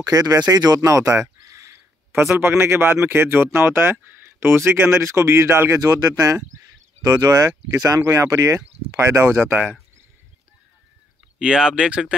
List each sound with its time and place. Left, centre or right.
0.0 s speech: right
0.5 s speech: right
0.7 s speech: right
5.8 s speech: right
8.0 s speech: right
9.4 s speech: right
11.3 s speech: centre